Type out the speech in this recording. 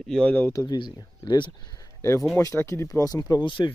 E olha a outra vizinha, beleza? Eu vou mostrar aqui de próximo para você.